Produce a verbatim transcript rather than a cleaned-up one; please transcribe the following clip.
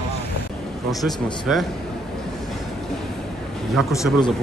Prošli smo sve. Jako se brzo.